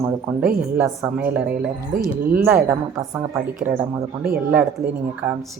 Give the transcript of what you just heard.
முதற்கொண்டு எல்லா சமையல் அறையிலேருந்து எல்லா இடமும், பசங்க படிக்கிற இடம் முதற்கொண்டு எல்லா இடத்துலையும் நீங்கள் காமிச்சி.